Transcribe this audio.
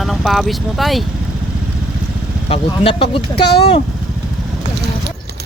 Anong pawis mo, tay? Pagod na pagod ka, oh.